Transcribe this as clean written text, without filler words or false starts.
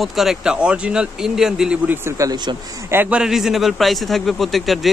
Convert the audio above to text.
চমৎকার একটা original Indian Delhi বুটিক্সের কালেকশন, একবারে রিজনেবল প্রাইসে থাকবে প্রত্যেকটা ড্রেস।